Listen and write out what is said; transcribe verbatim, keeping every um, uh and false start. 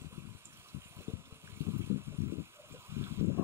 (no speech)